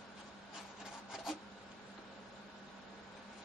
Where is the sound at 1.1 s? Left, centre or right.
Centre.